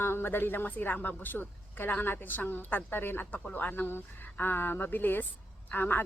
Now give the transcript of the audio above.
Madali lang masira ang bamboo shoot. Kailangan natin siyang tadtarin at pakuluan ng mabilis.